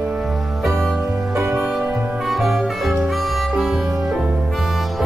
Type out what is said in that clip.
(no speech)